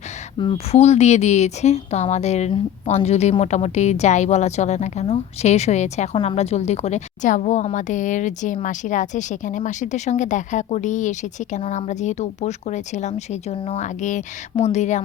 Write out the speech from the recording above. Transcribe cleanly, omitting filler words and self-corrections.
ফুল দিয়ে দিয়েছে। তো আমাদের অঞ্জলি মোটামুটি যাই বলা চলে না কেন শেষ হয়েছে। এখন আমরা জলদি করে যাব আমাদের যে মাসিরা আছে সেখানে। মাসিদের সঙ্গে দেখা করেই এসেছি, কেননা আমরা যেহেতু উপোস করেছিলাম সেই জন্য আগে মন্দিরে।